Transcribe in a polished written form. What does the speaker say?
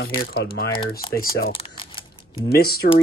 Here called Meijer's. They sell mystery.